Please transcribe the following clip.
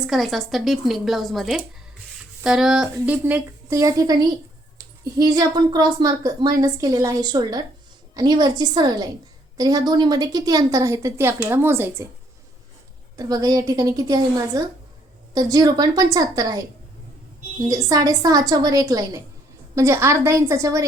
करायचं असतं deep neck ब्लाऊजमध्ये. तर डीप नेक, तर या ठिकाणी ही जी आपण cross mark minus केलेला आहे शोल्डर आणि वरची सरळ लाईन, तर ह्या दोन्हीमध्ये किती अंतर आहे तर ते आपल्याला मोजायचे. तर बघा, या ठिकाणी किती आहे माझं, तर 0.75 आहे, म्हणजे 6.5च्या वर एक लाईन आहे, म्हणजे अर्धा इंचाच्या वर.